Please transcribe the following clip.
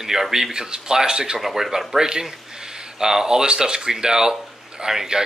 In the RV because it's plastic, so I'm not worried about it breaking. All this stuff's cleaned out. I mean, you got